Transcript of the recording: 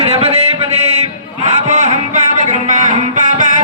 పదే పదే పాపోహం పాపకర్మాహం పాప.